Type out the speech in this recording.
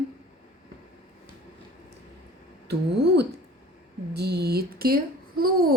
Тут дітки.